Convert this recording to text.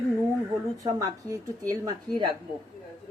নুন হলুদ সব মাখিয়ে একটু তেল মাখিয়ে রাখবো।